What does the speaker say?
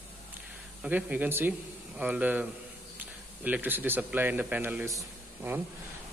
Okay, you can see all the electricity supply in the panel is on.